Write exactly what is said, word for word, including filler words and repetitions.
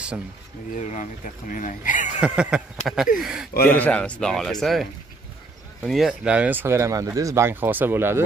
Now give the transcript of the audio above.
Yer bilan bitta qilmang. Kelishamiz, xudo xohlasa. Bunga доверенность qilib beraman dedingiz, bank qilsa bo'ladi.